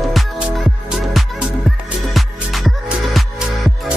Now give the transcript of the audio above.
(no speech)